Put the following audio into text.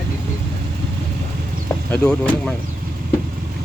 ไปดูดูเรื่องมัน